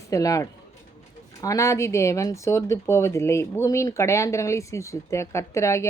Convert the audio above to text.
The Lord. அநாதி தேவன் சோர்ந்து போவதில்லை. பூமியின் கடையாந்தரங்களை சிருஷ்டித்த கர்த்தராகிய.